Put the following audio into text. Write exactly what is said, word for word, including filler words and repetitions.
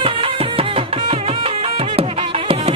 (no speech)